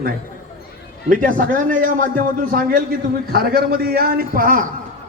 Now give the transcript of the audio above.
नाही. मी त्या सगळ्यांना या माध्यमातून सांगेल की तुम्ही खारघरमध्ये या आणि पहा.